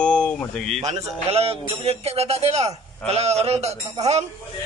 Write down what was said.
Macam gitu. Mana kalau dia punya cap dah tak ada lah. Kalau orang tak faham.